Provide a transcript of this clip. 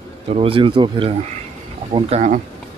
तो रोजिल तो फिर अपन का है ना।